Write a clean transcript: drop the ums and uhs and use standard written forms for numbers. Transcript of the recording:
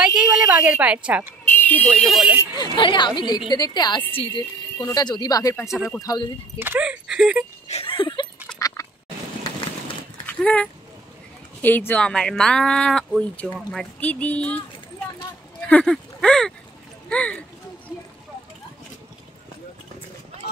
সবাইকেই বলে বাঘের পায়ের ছাপ, কি বলবে বলো? আরে আমি দেখতে দেখতে আসছি যে কোনোটা যদি বাঘের পায়ের ছাপ কোথাও যদি থাকে। এই যে আমার মা, ওই যে আমার দিদি।